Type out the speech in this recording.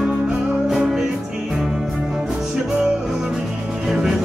Ability, chivalry.